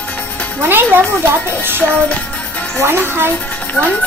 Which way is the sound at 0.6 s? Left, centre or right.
Right.